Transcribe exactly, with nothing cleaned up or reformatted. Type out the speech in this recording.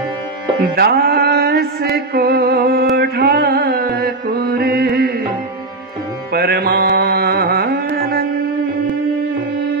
दास को ठाकुर परमानंद।